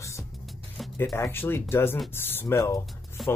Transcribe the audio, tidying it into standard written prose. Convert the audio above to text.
It actually doesn't smell funky.